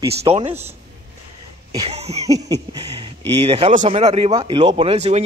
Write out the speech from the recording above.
Pistones y dejarlos a mero arriba y luego poner el cigüeña.